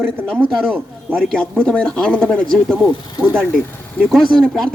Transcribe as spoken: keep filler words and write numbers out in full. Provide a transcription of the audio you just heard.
ఎవరైతే నమ్ముతారో వారికి అద్భుతమైన ఆనందమైన జీవితము ఉందండి. మీకోసం నేను ప్రార్థన.